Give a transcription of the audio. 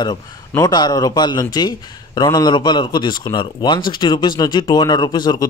160 రూపాయల నుంచి 200 రూపాయల వరకు తీసుకున్నారు. 160 రూపీస్ నుంచి 200 రూపీస్ వరకు.